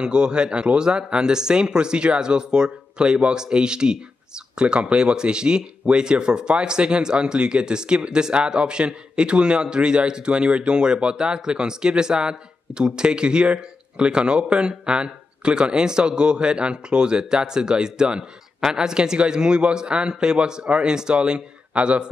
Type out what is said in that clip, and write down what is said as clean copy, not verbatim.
And go ahead and close that. And the same procedure as well for Playbox HD. Click on Playbox HD, wait here for 5 seconds until you get the skip this ad option. It will not redirect you to anywhere, don't worry about that. Click on skip this ad, it will take you here. Click on open and click on install. Go ahead and close it. That's it guys, done. And as you can see guys, MovieBox and Playbox are installing as of